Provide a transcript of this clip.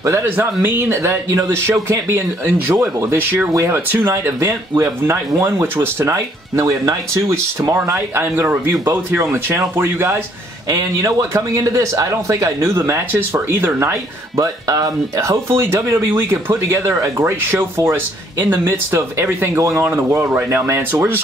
But that does not mean that, you know, the show can't be enjoyable. This year we have a two-night event. We have night one, which was tonight, and then we have night two, which is tomorrow night. I am going to review both here on the channel for you guys. And you know what? Coming into this, I don't think I knew the matches for either night, but hopefully WWE can put together a great show for us in the midst of everything going on in the world right now, man. So we're just